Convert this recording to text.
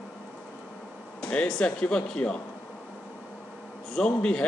É esse arquivo aqui, ó.